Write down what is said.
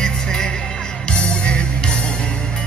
有缘无？